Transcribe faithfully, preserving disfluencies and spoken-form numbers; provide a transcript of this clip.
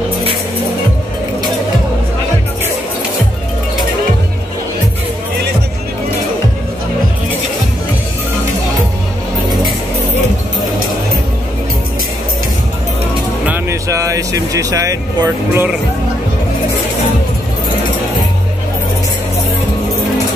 Nani sa S M C side, fourth floor.